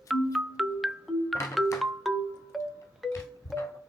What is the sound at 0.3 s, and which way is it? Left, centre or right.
Music, centre.